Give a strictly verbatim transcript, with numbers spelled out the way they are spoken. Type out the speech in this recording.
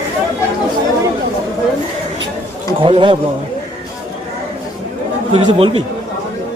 ঘরে হয় আপনার? তুই কিছু বলবি?